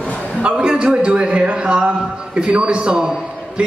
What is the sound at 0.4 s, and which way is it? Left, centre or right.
A man's voice, right.